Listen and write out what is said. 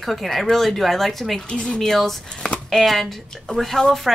Cooking. I really do. I like to make easy meals, and with HelloFresh,